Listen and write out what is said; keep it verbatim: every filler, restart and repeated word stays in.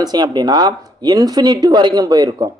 அப்படின்னா இன்ஃபினிட்டி வரைக்கும் போயிருக்கும்.